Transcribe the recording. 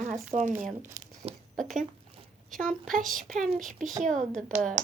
Hasta olmayalım. Bakın. Şu an peş pembiş bir şey oldu bu.